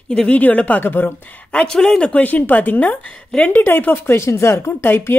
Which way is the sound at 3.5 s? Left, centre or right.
Left.